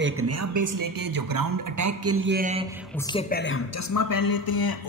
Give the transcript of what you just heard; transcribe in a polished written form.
एक नया बेस लेके जो ग्राउंड अटैक के लिए है। उससे पहले हम चश्मा पहन लेते हैं।